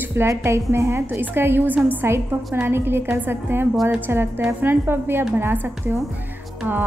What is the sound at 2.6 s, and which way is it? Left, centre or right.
A woman's voice, right.